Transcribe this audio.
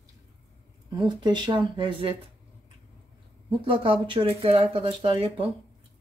Muhteşem lezzet. Mutlaka bu çörekleri arkadaşlar yapın.